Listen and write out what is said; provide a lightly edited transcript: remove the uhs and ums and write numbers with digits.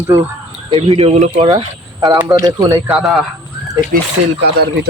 কিন্তু এই ভিডিওগুলো করা। আর আমরা দেখুন এই কাদা, এই পিচ্ছিল কাদার ভিতর।